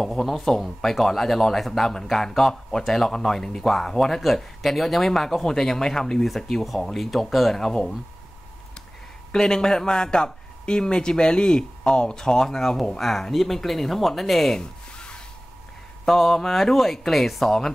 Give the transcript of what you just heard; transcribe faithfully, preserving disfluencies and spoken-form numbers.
ผมก็คงต้องส่งไปก่อนแล้วอาจจะรอหลายสัปดาห์เหมือนกันก็อดใจรอกันหน่อยหนึ่งดีกว่า เพราะว่าถ้าเกิดแกนดิออสยังไม่มาก็คงจะยังไม่ทำรีวิว skill ของลิงโจ๊กเกอร์นะครับผม เกรดหนึ่งไปถัดมากับ Imaginary All Toss นะครับผม อ่า นี่เป็นเกรดหนึ่งทั้งหมดนั่นเอง ต่อมาด้วยเกรดสองกัน